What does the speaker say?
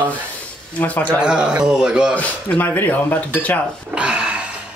That's fucked up. Oh my god. It's my video. I'm about to bitch out.